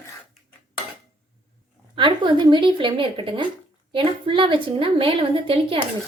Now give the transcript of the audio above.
அடுப்பு வந்து மீடியம் ஃப்ளேம்லேயே இருக்கட்டுங்க. ஏன்னா ஃபுல்லாக வச்சிங்கன்னா மேலே வந்து தெளிக்க ஆரம்பிச்சு.